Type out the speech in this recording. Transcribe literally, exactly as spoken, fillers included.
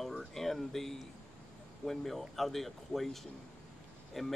Motor and the windmill out of the equation and